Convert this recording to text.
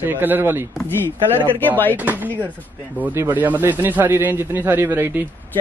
ये कलर वाली जी, कलर करके बाइक इजीली कर सकते हैं। बहुत ही बढ़िया, मतलब इतनी सारी रेंज, इतनी सारी वैरायटी।